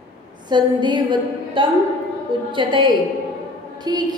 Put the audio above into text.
संधिवत्तम उच्यते। ठीक।